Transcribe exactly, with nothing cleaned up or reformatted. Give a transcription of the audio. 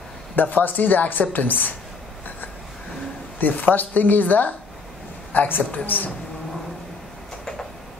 The first is acceptance. The first thing is the acceptance.